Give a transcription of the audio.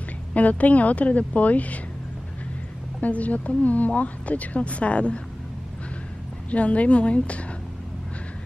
Ainda tem outra depois, mas eu já tô morta de cansada. Já andei muito.